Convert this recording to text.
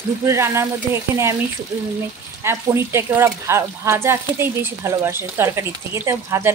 দুপুরে রান্নার মধ্যে এখানে আমি পনিরটাকে ওরা ভাজা খেতেই বেশি ভালোবাসে তরকারির থেকে, তো ভাজা।